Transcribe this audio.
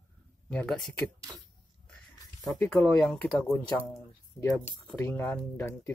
Ini agak sedikit. Tapi kalau yang kita goncang dia ringan dan tidak.